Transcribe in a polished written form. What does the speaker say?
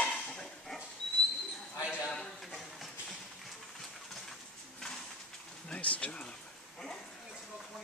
Hi, John. Nice job.